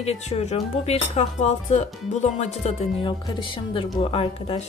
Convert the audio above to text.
Geçiyorum. Bu bir kahvaltı bulamacı da deniyor. Karışımdır bu arkadaşlar.